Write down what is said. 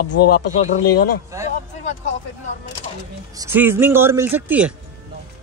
अब वो वापस ऑर्डर लेगा ना। तो अब फिर मत खाओ, फिर नॉर्मल खाओ। सीजनिंग और मिल सकती है?